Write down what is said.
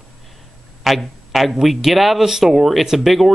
We get out of the store. It's a big